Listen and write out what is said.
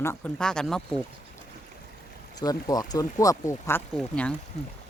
เนาะเพิ่นพากันมาปลูก สวนกอกสวนครัวปลูกผักปลูกหยัง